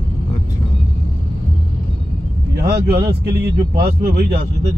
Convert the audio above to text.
अच्छा, यहाँ जो है ना, इसके लिए जो पास में वही जा सकता है।